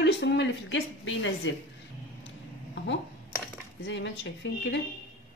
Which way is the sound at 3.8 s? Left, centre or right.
Left.